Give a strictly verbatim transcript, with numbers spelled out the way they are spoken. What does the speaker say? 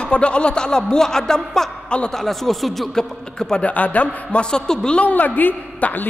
Pada Allah Ta'ala buat Adam pak, Allah Ta'ala suruh sujud ke- kepada Adam. Masa tu belum lagi ta'lim.